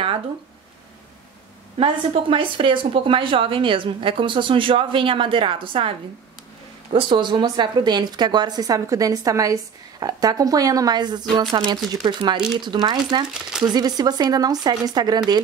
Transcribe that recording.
Mas assim, um pouco mais fresco, um pouco mais jovem mesmo. É como se fosse um jovem amadeirado, sabe? Gostoso, vou mostrar pro Denis, porque agora vocês sabem que o Denis tá acompanhando mais os lançamentos de perfumaria e tudo mais, né? Inclusive, se você ainda não segue o Instagram dele,